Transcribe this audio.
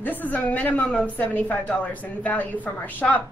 This is a minimum of $75 in value from our shop.